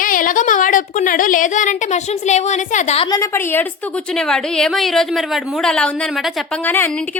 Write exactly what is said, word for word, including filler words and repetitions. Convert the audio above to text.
ఎలాగో మా వాడు ఒప్పుకున్నాడు. లేదు అని అంటే మష్రూమ్స్ లేవు అనేసి ఆ దారిలోనే పడి ఏడుస్తూ కూర్చునేవాడు. ఏమో ఈ రోజు మరి వాడు మూడు అలా ఉందన్నమాట. చెప్పంగానే అన్నింటికి.